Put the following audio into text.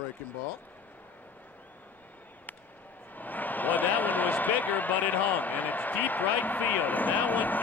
Breaking ball. Well, that one was bigger, but it hung, and it's deep right field. And that one